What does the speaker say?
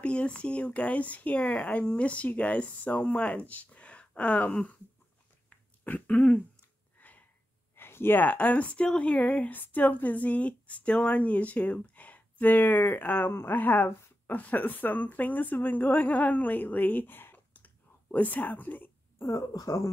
Happy to see you guys here. I miss you guys so much. Yeah, I'm still here, still busy, still on YouTube. There, I have some things have been going on lately. What's happening? Oh.